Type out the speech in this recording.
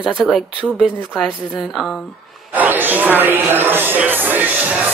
I took like 2 business classes in college.